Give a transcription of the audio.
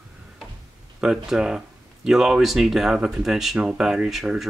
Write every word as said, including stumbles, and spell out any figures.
But uh, you'll always need to have a conventional battery charger.